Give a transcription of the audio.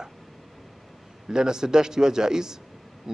لە نەسردا شتی وا جائیز.